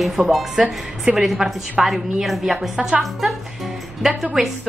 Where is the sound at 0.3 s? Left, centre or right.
Centre.